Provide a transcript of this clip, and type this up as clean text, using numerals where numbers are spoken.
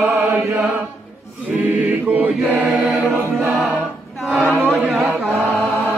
Σήκω γέροντα τα λόγια τα.